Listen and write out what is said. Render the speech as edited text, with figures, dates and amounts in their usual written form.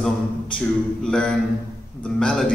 Them to learn the melody.